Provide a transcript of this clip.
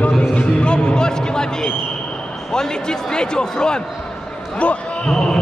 Пробуй ножки ловить. Он летит с третьего фронт. Вот.